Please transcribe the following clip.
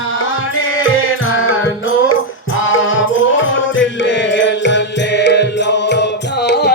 நானே நன்னோ ஆவோ தில்லே லல்லேலோ.